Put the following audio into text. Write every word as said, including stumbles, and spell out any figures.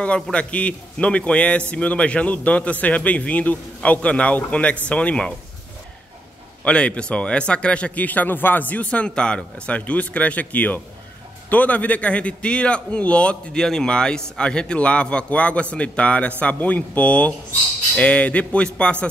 Agora por aqui, não me conhece, meu nome é Janu Dantas, seja bem-vindo ao canal Conexão Animal. Olha aí, pessoal, essa creche aqui está no vazio sanitário, essas duas creches aqui, ó. Toda vida que a gente tira um lote de animais, a gente lava com água sanitária, sabão em pó, é, depois passa